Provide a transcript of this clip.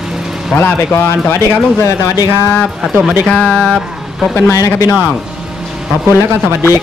ขอลาไปก่อน สวัสดีครับลุงเสิร์ชสวัสดีครับอาตุ้มสวัสดีครับ พบกันใหม่นะครับพี่น้อง ขอบคุณแล้วก็สวัสดี